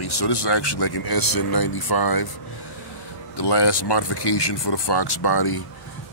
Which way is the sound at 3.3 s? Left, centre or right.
Left.